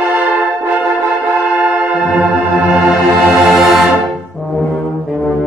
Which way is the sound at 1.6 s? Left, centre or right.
Centre.